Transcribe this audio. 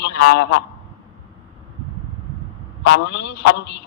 5 แล้วค่ะ ฝันดี